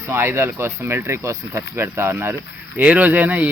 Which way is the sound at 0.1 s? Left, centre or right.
Right.